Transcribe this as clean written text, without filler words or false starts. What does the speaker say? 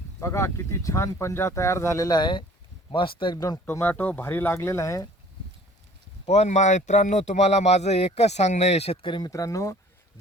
बघा किती छान पंजा तयार झालेला आहे. मस्त एकदम टोमॅटो भारी लागलेला आहे. पण मित्रांनो, तुम्हाला माझं एकच सांगणं आहे शेतकरी मित्रांनो.